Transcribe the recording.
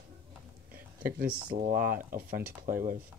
Deckness is a lot of fun to play with.